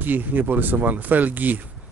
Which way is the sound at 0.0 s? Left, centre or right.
Right.